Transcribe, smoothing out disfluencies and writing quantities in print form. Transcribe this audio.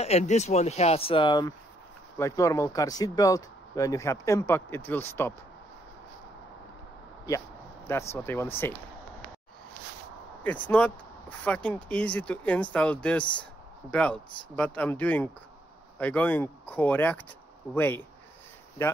And this one has like normal car seat belt. When you have impact, it will stop. Yeah, that's what I want to say. It's not fucking easy to install this belts, but I going correct way.